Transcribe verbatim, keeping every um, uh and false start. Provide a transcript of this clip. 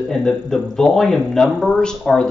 And the, the volume numbers are the